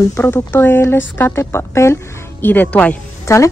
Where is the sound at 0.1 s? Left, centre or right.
Centre.